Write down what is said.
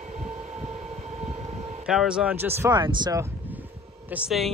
Power's on just fine. So this thing